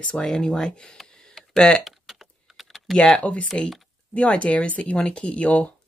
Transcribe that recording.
This way anyway. But yeah, obviously the idea is that you want to keep your